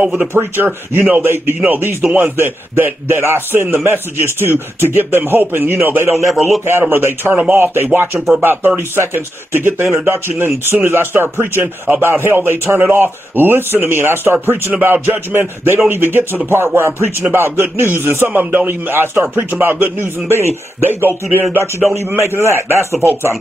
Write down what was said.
Over the preacher, you know, these the ones that I send the messages to give them hope, and you know, they don't ever look at them, or they turn them off. They watch them for about 30 seconds to get the introduction. Then as soon as I start preaching about hell, they turn it off. Listen to me. And I start preaching about judgment, they don't even get to the part where I'm preaching about good news. And some of them don't even, I start preaching about good news in the beginning, they go through the introduction, don't even make it to that. That's the folks I'm